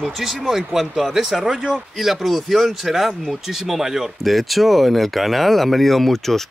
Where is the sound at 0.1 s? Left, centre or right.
Centre.